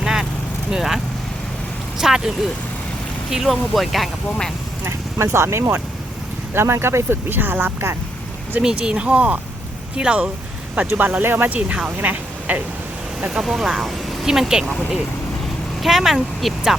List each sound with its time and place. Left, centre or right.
0.0 s vehicle: centre
0.7 s speech: centre
4.9 s speech: right
8.6 s speech: centre
10.8 s speech: right
13.3 s speech: centre